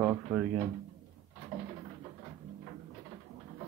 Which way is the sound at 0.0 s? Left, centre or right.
Centre.